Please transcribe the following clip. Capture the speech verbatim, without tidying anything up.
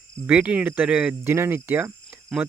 ಭೇಟಿ ನೀಡುತ್ತಾರೆ ದಿನನಿತ್ಯ. ಮತ್ತು.